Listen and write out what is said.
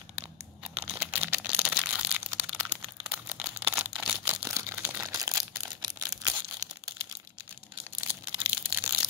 (no speech)